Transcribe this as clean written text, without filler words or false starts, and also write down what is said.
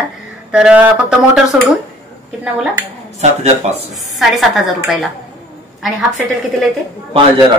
तर फक्त मोटर सोडून कितना बोला? 7500. 7500 रुपयाला. आणि हाफ सेटल कितीला येते? 5800.